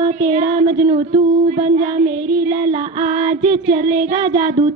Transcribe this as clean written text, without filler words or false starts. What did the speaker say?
तेरा मजनू, तू बन जा मेरी लैला, आज चलेगा जादू।